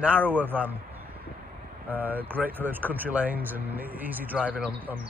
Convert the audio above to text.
Narrower van, great for those country lanes and easy driving on